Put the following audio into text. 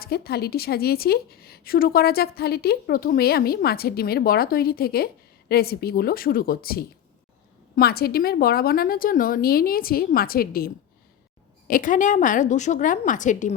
আজকে থালিটি সাজিয়েছি। শুরু করা যাক থালিটি। প্রথমে আমি মাছের ডিমের বড়া তৈরি থেকে রেসিপিগুলো শুরু করছি। মাছের ডিমের বড়া বানানোর জন্য নিয়ে নিয়েছি মাছের ডিম। এখানে আমার 200 গ্রাম মাছের ডিম।